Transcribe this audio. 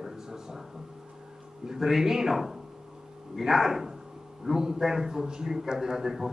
Di Sassato. Il trenino, il binario, l'un terzo circa della deposizione.